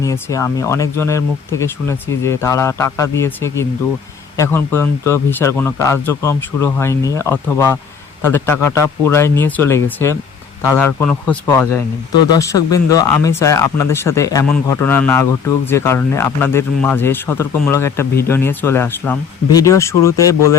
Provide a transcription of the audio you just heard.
নিয়েছে। আমি অনেকজনের মুখ থেকে শুনেছি যে তারা টাকা দিয়েছে কিন্তু এখন পর্যন্ত ভিসার কোনো কার্যক্রম শুরু হয়নি, অথবা তাদের টাকাটা পুরাই নিয়ে চলে গেছে, তাদের কোনো খোঁজ পাওয়া যায়নি। তো দর্শকবৃন্দ, আমি চাই আপনাদের সাথে এমন ঘটনা না ঘটুক, যে কারণে আপনাদের মাঝে সতর্কমূলক একটা ভিডিও নিয়ে চলে আসলাম। ভিডিও শুরুতে বলে